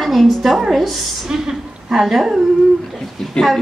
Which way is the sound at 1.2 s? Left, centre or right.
Centre.